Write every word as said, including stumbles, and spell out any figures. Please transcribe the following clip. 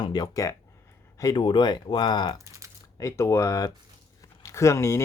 เดี๋ยวแกะ ให้ดูด้วยว่า ไอตัว เครื่องนี้